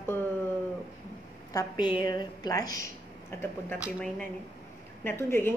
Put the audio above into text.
Tapir plush ataupun tapir mainan ya. Nak tunjuk yang